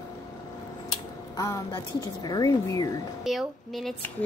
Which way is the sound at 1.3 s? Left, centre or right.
Centre.